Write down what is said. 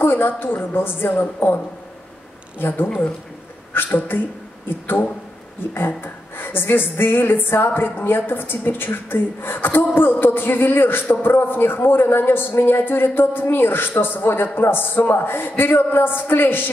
Какой натуры был сделан он? Я думаю, что ты и то, и это. Звезды, лица, предметов тебе черты. Кто был тот ювелир, что бровь не хмуря нанес в миниатюре тот мир, что сводит нас с ума, берет нас в клещи?